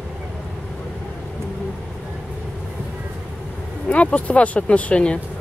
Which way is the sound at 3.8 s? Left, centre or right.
Left.